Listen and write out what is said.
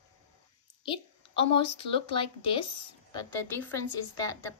It almost looked like this, but the difference is that the